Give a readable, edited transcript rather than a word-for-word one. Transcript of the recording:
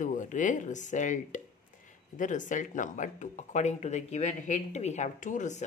ஒரு result. இது result number 2. According to the given hint, we have two results.